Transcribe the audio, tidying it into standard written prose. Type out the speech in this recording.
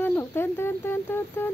นลูก ตื่น ตื่น ตื่น ตื่น ตื่น